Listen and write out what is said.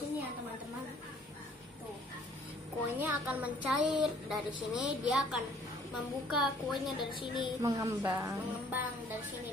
Ini ya teman-teman. Tuh. Kuenya akan mencair dari sini, dia akan membuka kuenya dari sini, Mengembang. Mengembang dari sini.